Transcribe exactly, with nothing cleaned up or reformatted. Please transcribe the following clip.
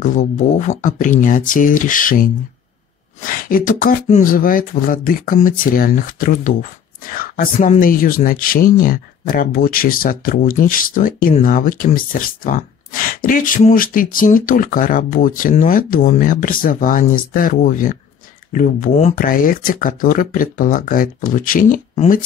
Голубого о принятии решения. Эту карту называют «Владыка материальных трудов». Основные ее значения – рабочее сотрудничество и навыки мастерства. Речь может идти не только о работе, но и о доме, образовании, здоровье, любом проекте, который предполагает получение материальных.